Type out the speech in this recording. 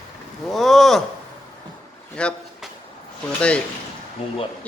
โอ้ นี่ครับ เปิดได้ มุ้งลวด